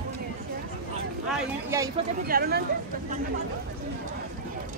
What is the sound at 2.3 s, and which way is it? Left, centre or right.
Speech, right.